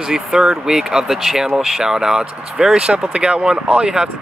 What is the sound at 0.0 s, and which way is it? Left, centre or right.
Speech, centre.